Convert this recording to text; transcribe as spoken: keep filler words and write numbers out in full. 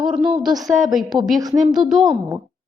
Пригорнув до себе й побіг з ним додому.